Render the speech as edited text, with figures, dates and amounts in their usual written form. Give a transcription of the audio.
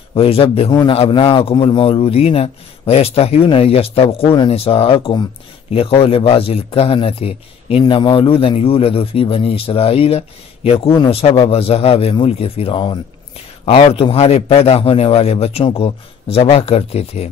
वयुज़ब्बिहून अबनाअकुमुल मौलूदीन वयस्तहयून यस्तबक़ून निसाअकुम लिक़ौल बाज़िल कहनति इन्न मौलूदन यूलदु फ़ी बनी इसराईल यकूनु सबब ज़हाब मुल्क फ़िरऔन। और तुम्हारे पैदा होने वाले बच्चों को ज़बह करते थे।